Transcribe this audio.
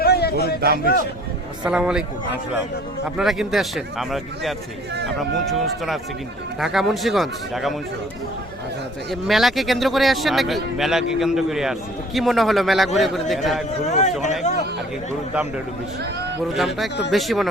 গরুর দাম বেশি। আসসালামু আলাইকুম। আসলাম। আপনারা কিনতে আসছেন? আমরা কিনতে আসছি, আমরা মুন্সিগঞ্জ তো আসছি কিনতে। ঢাকা মুন্সিগঞ্জ? ঢাকা মুন্সিগঞ্জ। আচ্ছা আচ্ছা, এই মেলাকে কেন্দ্র করে আসছেন নাকি? মেলাকে কেন্দ্র করে আসছি। কি মনে হলো মেলা ঘুরে ঘুরে দেখতে? মেলা ঘুরে উঠছে অনেক, আর কি গরুর দামটা একটু বেশি। গরুর দামটা একটু বেশি মনে।